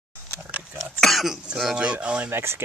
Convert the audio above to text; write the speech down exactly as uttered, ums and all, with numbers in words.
I rape goths. Because only, only Mexican.